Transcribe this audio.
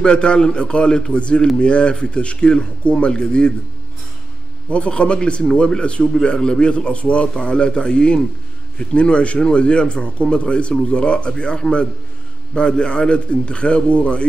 تعلن إقالة وزير المياه في تشكيل الحكومة الجديدة. وافق مجلس النواب الأثيوبي بأغلبية الأصوات على تعيين 22 وزيرا في حكومة رئيس الوزراء أبي أحمد بعد إعادة انتخابه.